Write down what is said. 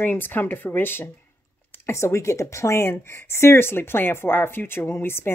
Dreams come to fruition. And so we get to plan, seriously plan for our future when we spend.